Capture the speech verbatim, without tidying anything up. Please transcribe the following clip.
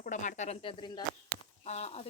ಕೂಡ ಮಾಡ್ತಾರಂತೆ ಅದರಿಂದ. ಅದು.